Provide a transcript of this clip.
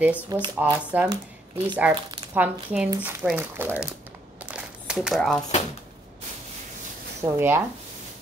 This was awesome. These are pumpkin sprinkler. Super awesome. So yeah.